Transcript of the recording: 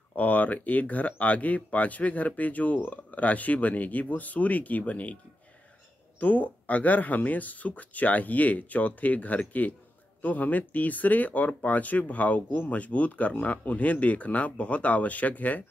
और एक घर आगे पांचवें घर पे जो राशि बनेगी वो सूर्य की बनेगी। तो अगर हमें सुख चाहिए चौथे घर के, तो हमें तीसरे और पांचवें भाव को मजबूत करना, उन्हें देखना बहुत आवश्यक है।